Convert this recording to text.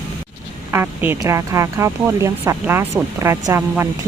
อัปเดตราคาข้าวโพดเลี้ยงสัตว์ล่าสุดประจำวันท